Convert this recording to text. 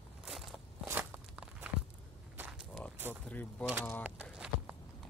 Вот тот рыбак.